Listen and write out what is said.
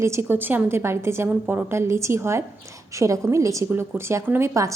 লেচি করছি। আমাদের বাড়িতে যেমন পরোটার লেচি হয় সেরকমই লেচিগুলো করছি। এখন আমি 5